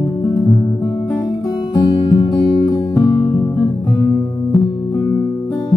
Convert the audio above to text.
(no speech)